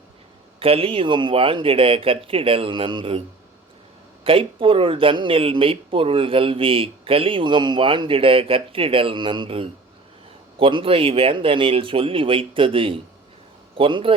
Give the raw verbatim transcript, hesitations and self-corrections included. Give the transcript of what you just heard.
கலியுகம் வாழ்ந்திட கற்றிடல் நன்று. கைப்பொருள் தன்னில் மெய்ப்பொருள் கல்வி கலியுகம் வாழ்ந்திட கற்றிடல் நன்று. கொன்றை வேந்தனில் சொல்லி வைத்தது கொன்றை.